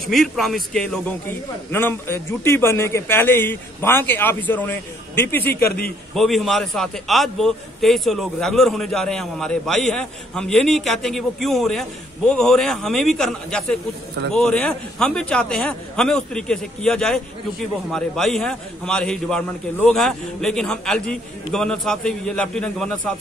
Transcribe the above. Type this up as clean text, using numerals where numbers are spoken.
Kashmir promise के लोगों की ड्यूटी बनने के पहले ही वहां के ऑफिसरों ने डीपीसी कर दी, वो भी हमारे साथ है। आज वो 2300 लोग रेगुलर होने जा रहे हैं। हम हमारे भाई हैं, हम ये नहीं कहते कि वो क्यों हो रहे हैं, वो हो रहे हैं, हमें भी करना, जैसे वो हो रहे हैं हम भी चाहते हैं हमें उस तरीके से किया जाए, क्योंकि वो हमारे भाई हैं, हमारे ही डिपार्टमेंट के लोग हैं। लेकिन हम एलजी गवर्नर साहब से, ये लेफ्टिनेंट गवर्नर साहब।